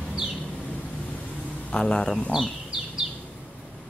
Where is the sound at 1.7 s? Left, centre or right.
Left.